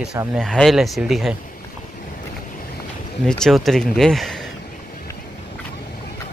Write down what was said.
सामने है सीढ़ी है, नीचे उतरेंगे।